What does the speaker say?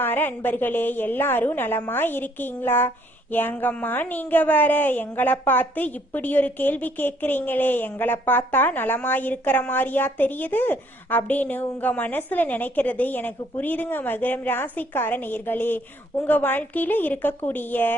அன்பர்களே, எல்லாரும் நலமா இருக்கீங்களா? ஏங்கம்மா நீங்க வேற எங்களை பார்த்து இப்படி ஒரு கேள்வி கேட்குறீங்களே, எங்களை பார்த்தா நலமா இருக்கிற மாதிரியா தெரியுது அப்படின்னு உங்க மனசுல நினைக்கிறது எனக்கு புரியுதுங்க. மகரம் ராசிக்கார நேயர்களே, உங்க வாழ்க்கையில இருக்கக்கூடிய